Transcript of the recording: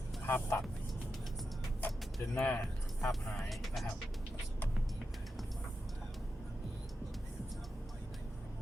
ภาพตัด เดินหน้าภาพหายนะครับ